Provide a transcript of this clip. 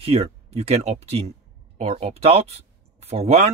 Here you can opt in or opt out for one.